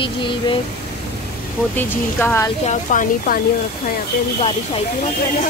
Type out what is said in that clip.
झील में मोती झील का हाल क्या, पानी पानी हो रखा है यहाँ पे। अभी बारिश आई थी ना फ्रेंड्स।